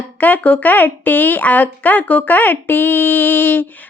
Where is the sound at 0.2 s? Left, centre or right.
Left.